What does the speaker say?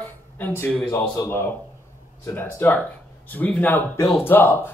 And 2 is also low, so that's dark. So we've now built up.